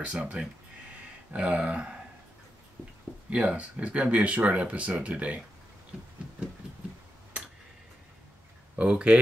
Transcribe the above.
Or something. Yes, it's going to be a short episode today. Okay.